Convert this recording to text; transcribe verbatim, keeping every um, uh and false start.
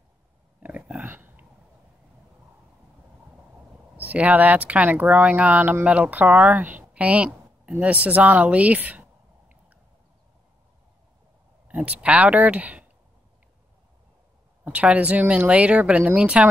There we go. See how that's kind of growing on a metal car paint? And this is on a leaf. It's powdered. I'll try to zoom in later, but in the meantime,